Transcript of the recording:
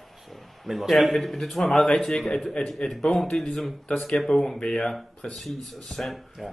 Så, men måske. Ja, men det tror jeg er meget rigtigt, ikke? At i bogen, det er ligesom, der skal bogen være præcis og sand.